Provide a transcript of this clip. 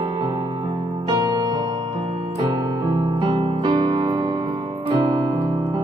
(no speech)